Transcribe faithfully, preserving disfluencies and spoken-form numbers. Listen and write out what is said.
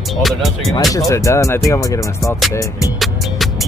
Oh, they're done. So you're My shits are done. I think I'm gonna get them installed today.